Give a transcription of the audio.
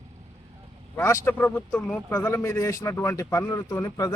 రాష్ట్ర ప్రభుత్వము ప్రజల మీద వేసినటువంటి పన్నులతోని ప్రజలు.